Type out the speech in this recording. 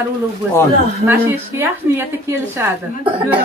Ulug' bo'lsin. Mana shu ishga yaxshi niyatda kelishadi.